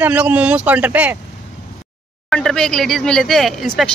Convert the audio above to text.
हम लोग मोमोज काउंटर पे एक लेडीज मिले थे, इंस्पेक्शन।